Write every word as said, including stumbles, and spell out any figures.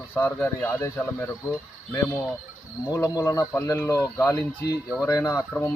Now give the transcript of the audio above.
Sir గారి ఆదేశాల మేరకు మేము మూల మూలన పల్లెల్లో గాలించి ఎవరైనా అక్రమ.